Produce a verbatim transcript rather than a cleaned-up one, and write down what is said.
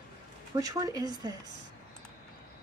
Which one is this?